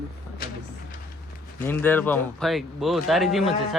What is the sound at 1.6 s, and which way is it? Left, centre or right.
Speech, centre.